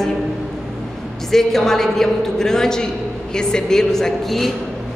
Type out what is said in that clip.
Dizer que é uma alegria muito grande recebê-los aqui.